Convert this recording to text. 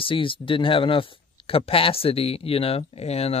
didn't have enough capacity, you know, and